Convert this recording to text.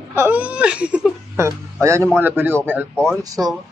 Ay! Ayan yung mga nabili ko. May Alfonso.